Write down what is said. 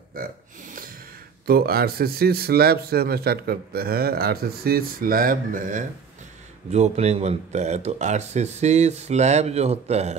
है। तो RCC slab से हम स्टार्ट करते हैं। आरसीसी स्लैब में जो ओपनिंग बनता है, तो आरसीसी स्लैब जो होता है।